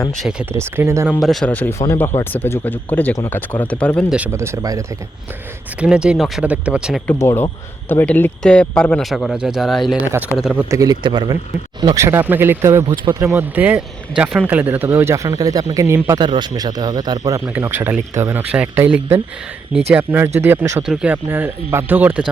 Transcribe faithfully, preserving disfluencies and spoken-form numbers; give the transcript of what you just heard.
সেক্ষেত্রে স্ক্রিনে দেওয়া নাম্বারে সরাসরি ফোনে বা হোয়াটসঅ্যাপে যোগাযোগ করে যে কোনো কাজ করাতে পারবেন দেশে বা দেশের বাইরে থেকে। স্ক্রিনে যেই নকশাটা দেখতে পাচ্ছেন একটু বড়, তবে এটা লিখতে পারবেন আশা করা যায়, যারা এই লাইনে কাজ করে তারা প্রত্যেকেই লিখতে পারবেন। নকশাটা আপনাকে লিখতে হবে ভোজপত্রের মধ্যে জাফরান কালি দিলে, তবে ওই জাফরান কালিতে আপনাকে নিম পাতার রস মেশাতে হবে, তারপর আপনাকে নকশাটা লিখতে হবে। নকশা একটাই লিখবেন, নিচে আপনার যদি আপনার শত্রুকে আপনার বাধ্য করতে চান।